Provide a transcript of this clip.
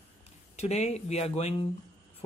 Today we are going for